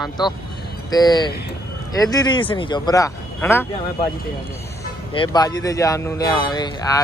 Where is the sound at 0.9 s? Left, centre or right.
Centre.